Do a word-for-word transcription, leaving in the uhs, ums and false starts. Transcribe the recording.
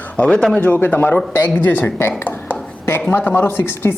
હવે તમે જુઓ કે તમારો ટેક જે છે, ટેક ટેકમાં તમારો સિક્સટી.